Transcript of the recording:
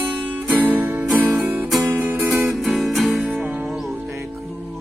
เฝ้าแต่คร